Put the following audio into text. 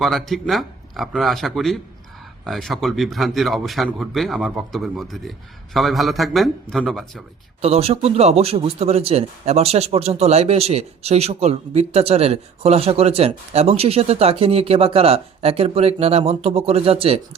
করা ঠিক না। আপনারা আশা করি সকল বিভ্রান্তির অবসান ঘটবে আমার বক্তব্যের মধ্যে দিয়ে। সবাই ভালো থাকবেন, ধন্যবাদ সবাইকে। তো দর্শক বন্ধুরা, অবশ্যই বুঝতে পেরেছেন, এবার শেষ পর্যন্ত লাইভে এসে সেই সকল মিথ্যাচারের খোলাসা করেছেন এবং সেই সাথে তাকে নিয়ে কে বা কারা একের পর এক নানা মন্তব্য করে যাচ্ছে।